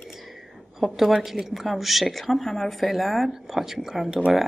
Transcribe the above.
خب، دوباره کلیک می‌کنم رو شکل هام، همه رو فعلا پاک می‌کنم. دوباره.